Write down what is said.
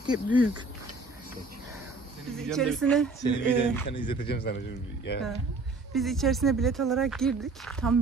Büyük. Biz içerisine Senin videonu bir tane izleteceğim sana şimdi. Ya. Ha. Biz içerisine bilet alarak girdik. Tam.